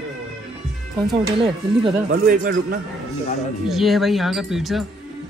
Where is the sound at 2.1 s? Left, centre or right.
Right.